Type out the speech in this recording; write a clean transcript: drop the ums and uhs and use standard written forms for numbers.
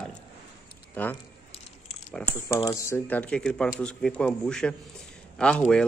Tá? Parafuso para vaso sanitário, que é aquele parafuso que vem com a bucha arruela.